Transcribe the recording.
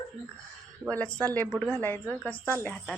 गोल्याचं चाललंय बूट घालायचं. कसं चाललंय हातात.